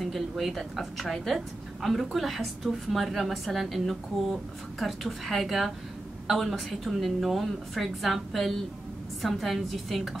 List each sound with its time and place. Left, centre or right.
0.0 s a woman's voice: centre